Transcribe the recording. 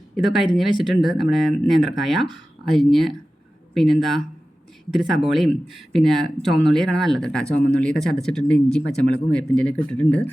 ഇതൊക്കെ അരിഞ്ഞ് വെച്ചിട്ടുണ്ട്. നമ്മുടെ നേന്ത്രക്കായ അരിഞ്ഞ്, പിന്നെന്താ ഇത്തിരി സബോളയും പിന്നെ ചുവന്നുള്ളിയൊക്കെയാണ് നല്ലത് കേട്ടോ. ചുവന്നുള്ളിയൊക്കെ ചതച്ചിട്ടുണ്ട്. ഇഞ്ചിയും പച്ചമുളകും വേപ്പിന്റെ ഇലയൊക്കെ ഇട്ടിട്ടുണ്ട്.